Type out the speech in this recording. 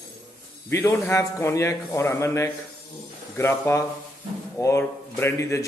We don't have cognac or Armagnac, grappa or brandy de.